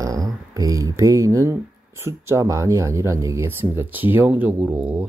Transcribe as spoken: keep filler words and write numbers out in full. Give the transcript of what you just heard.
Bay, bay는 숫자만이 아니란 얘기했습니다. 지형적으로.